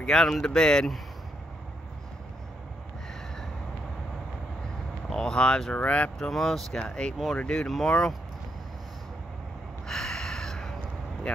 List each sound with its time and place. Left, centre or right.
0.0 s speech: centre
5.1 s speech: centre
6.1 s speech: centre
9.8 s a sound: centre
11.3 s speech: centre